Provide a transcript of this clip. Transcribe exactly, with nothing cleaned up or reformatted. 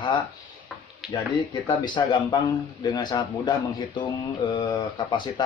Jadi kita bisa gampang dengan sangat mudah menghitung eh, kapasitas.